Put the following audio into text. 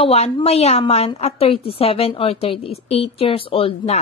Mayaman at 37 or 38 years old na.